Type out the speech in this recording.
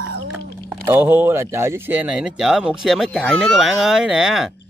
Ồ là trời, chiếc xe này nó chở một xe máy cày nữa các bạn ơi nè.